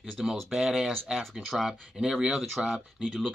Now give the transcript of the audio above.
is the most badass African tribe, and every other tribe need to look